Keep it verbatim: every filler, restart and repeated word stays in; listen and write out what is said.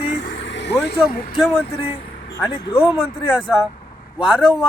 गोंयचो मुख्यमंत्री आनी गृहमंत्री आसा, वारंवार.